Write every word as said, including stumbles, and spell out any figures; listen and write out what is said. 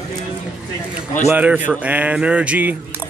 Letter for energy.